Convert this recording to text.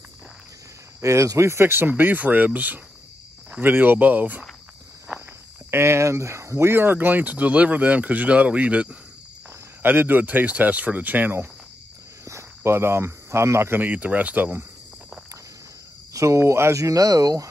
is we fixed some beef ribs, video above, and we are going to deliver them because you know I don't eat it. I did do a taste test for the channel, but I'm not going to eat the rest of them. So as you know,